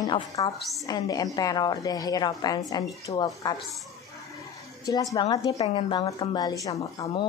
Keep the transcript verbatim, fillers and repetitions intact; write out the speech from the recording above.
Of Cups and the Emperor, the Hierophant and the Two of Cups. Jelas banget dia pengen banget kembali sama kamu.